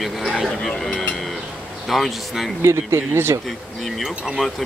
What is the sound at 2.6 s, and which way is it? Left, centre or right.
Speech, right.